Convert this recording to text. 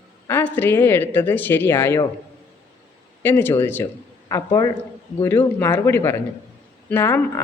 ആ സ്ത്രീയെ എടുത്തത് ശരിയായോ എന്ന് ചോദിച്ചു. അപ്പോൾ ഗുരു മറുപടി പറഞ്ഞു, നാം